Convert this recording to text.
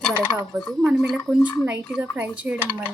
త్వరగా అవ్వదు. మనం ఇలా కొంచెం లైట్గా ఫ్రై చేయడం వల్ల.